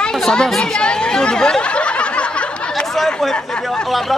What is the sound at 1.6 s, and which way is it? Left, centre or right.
Snicker, left.